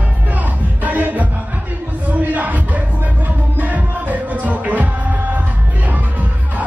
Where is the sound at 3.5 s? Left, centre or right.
Right.